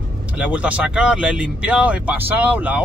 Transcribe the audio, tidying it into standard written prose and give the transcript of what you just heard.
La he vuelto a sacar, la he limpiado, he pasado la